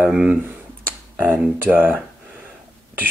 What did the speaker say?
And to